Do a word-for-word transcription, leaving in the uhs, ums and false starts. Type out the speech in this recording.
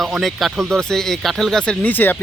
অনেক কাঁঠাল ধরছে। এই কাঁঠাল গাছের নিচে আপনি।